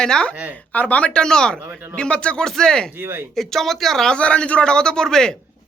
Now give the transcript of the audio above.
না? হ্যাঁ। আর বামেরটা নর। বামেরটা নর। ডিম বাচ্চা করছে? জি ভাই। এই চমৎকার রাজা রানী জোড়াটা কত পড়বে?